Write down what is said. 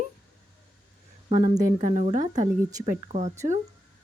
మనం దేనికన్నా కూడా తలిగిచ్చి పెట్టుకోవచ్చు.